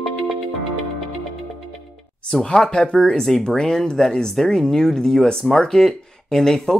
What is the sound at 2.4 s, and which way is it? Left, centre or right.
Speech, left.